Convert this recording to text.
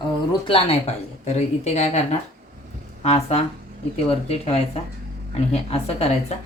रुतला नाही पाहिजे. तर इथे काय करणार, हा असा इथे वरती ठेवायचा आणि हे असं करायचं.